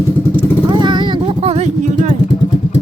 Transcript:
અહીંયા અહીંયા ગોખો થઈ ગયો જાય.